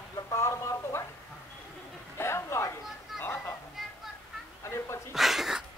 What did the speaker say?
લતાર મારતો હોય એમ લાગે. અને પછી.